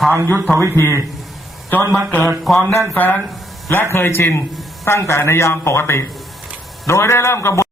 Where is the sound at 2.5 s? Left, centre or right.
Centre.